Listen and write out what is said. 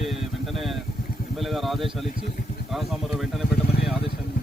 వెంటనే ఎమ్మెల్యే గారు ఆదేశాలు ఇచ్చి ట్రాన్స్ఫార్మర్ వెంటనే పెట్టమని ఆదేశం.